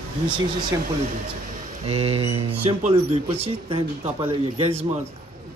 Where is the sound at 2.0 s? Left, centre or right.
Centre.